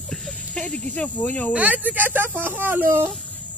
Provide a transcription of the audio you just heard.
Education for onye ọbụla. Education for all o.